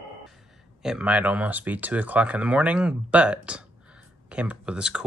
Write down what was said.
It might almost be 2 o'clock in the morning, but came up with this cool